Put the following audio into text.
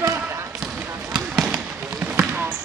That's what you have to do. Play the